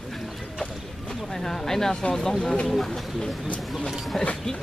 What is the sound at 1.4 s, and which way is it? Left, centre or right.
Speech, centre.